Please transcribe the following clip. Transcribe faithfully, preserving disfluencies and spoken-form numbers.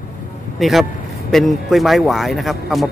นี่ครับเป็นกล้วยไม้หวายนะครับเอามา